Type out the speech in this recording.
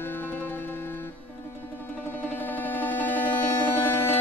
(no speech)